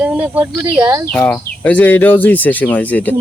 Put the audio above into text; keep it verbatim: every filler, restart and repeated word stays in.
বটবটি গাছ। হ্যাঁ, এই যে এটাও দিয়েছে সীমা, এই যে এটা।